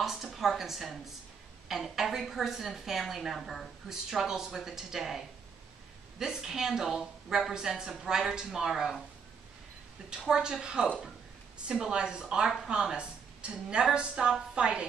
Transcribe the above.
To Parkinson's and every person and family member who struggles with it today. This candle represents a brighter tomorrow. The torch of hope symbolizes our promise to never stop fighting.